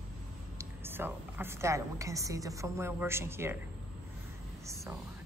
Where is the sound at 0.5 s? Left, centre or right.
Centre.